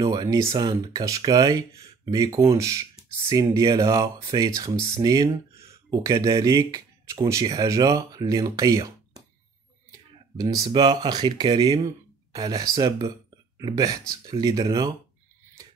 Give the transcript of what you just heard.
نوع نيسان كاشكاي، ما يكونش السن ديالها فايت 5 سنين، وكذلك تكون شي حاجة اللي نقية. بالنسبة أخي الكريم، على حساب البحث اللي درنا.